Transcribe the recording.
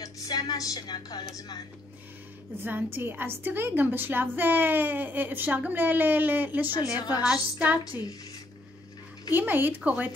יוצא מהשינה כל הזמן. הבנתי. אז תראי, גם בשלב אפשר גם לשלב רעש סטטי. אם היית קוראת